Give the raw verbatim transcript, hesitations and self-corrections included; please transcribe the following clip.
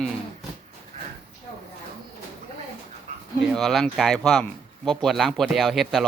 ม เดี๋ยวออกกำลังกายพร้อมบ่ปวดหลังปวดเอวเฮ็ดตลอด